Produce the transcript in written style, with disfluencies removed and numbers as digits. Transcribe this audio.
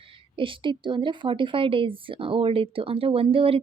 ಎಷ್ಟಿತ್ತು ಅಂದರೆ 45 days old ಇತ್ತು. ಅಂದರೆ 1.5.